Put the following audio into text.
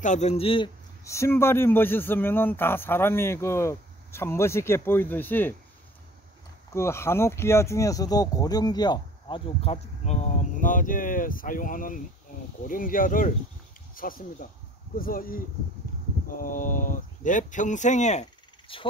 다든지 신발이 멋있으면은 다 사람이 그 참 멋있게 보이듯이 그 한옥기와 중에서도 고령기와 아주 문화재 사용하는 고령기와를 샀습니다. 그래서 내 평생에.